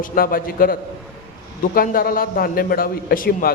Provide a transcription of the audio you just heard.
घोषणाबाजी करत दुकानदाराला धान्य मिळावी अशी मागणी.